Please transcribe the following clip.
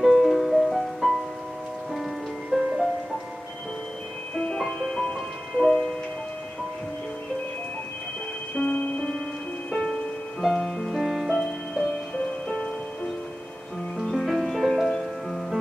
(no speech)